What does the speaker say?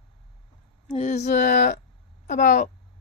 This is about